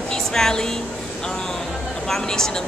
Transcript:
Peace rally, abomination of